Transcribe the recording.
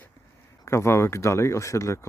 Kawałek dalej osiedle.